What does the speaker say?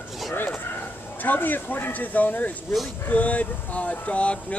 Sure is. Toby, according to his owner, is really good dog.